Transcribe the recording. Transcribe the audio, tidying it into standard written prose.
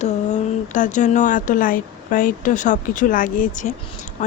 তো তার জন্য এত লাইট ফাইট সব কিছু লাগিয়েছে।